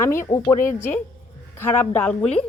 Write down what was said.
আমি উপরের যে খারাপ ডালগুলি